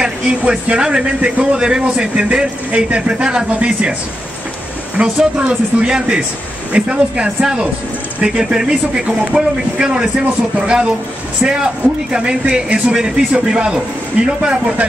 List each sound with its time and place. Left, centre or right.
0.0 s speech: centre
5.0 s speech: centre
11.4 s speech: centre